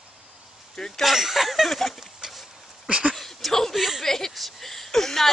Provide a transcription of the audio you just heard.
Drink up. Don't be a bitch. I'm not.